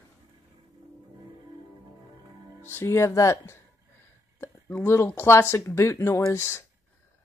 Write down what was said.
So you have that little classic boot noise.